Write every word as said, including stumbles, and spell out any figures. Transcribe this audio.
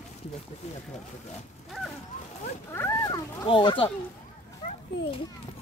Too much sticky? I put that sticker off. Whoa, what's up?